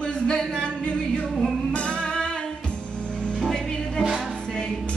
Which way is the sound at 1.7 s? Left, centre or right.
Left.